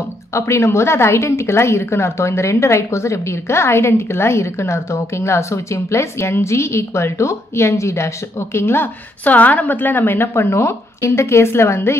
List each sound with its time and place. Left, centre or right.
0.3 s a woman's voice: left
8.5 s a woman's voice: left
9.2 s a woman's voice: left